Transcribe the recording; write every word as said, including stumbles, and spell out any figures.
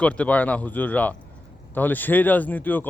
করতে পারে না হুজুররা, তাহলে সেই রাজনীতিও।